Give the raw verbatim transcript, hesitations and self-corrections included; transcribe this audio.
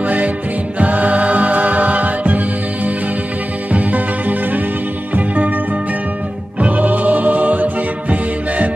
Em Trindade. O divino.